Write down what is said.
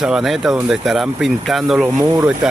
Sabaneta, donde estarán pintando los muros.